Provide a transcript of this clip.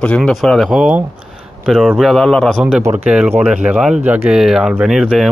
Posición de fuera de juego, pero os voy a dar la razón de por qué el gol es legal, ya que al venir de